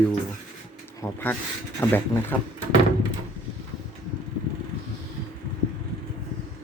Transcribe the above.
อยู่ หอพักอาแบกนะครับ